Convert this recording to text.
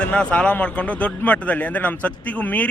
ಸಾಲ ಮಾಡ್ಕೊಂಡು ದೊಡ್ಡ ಮಟ್ಟದಲ್ಲಿ, ಅಂದ್ರೆ ನಮ್ಮ ಶಕ್ತಿಗೂ ಮೀರಿ.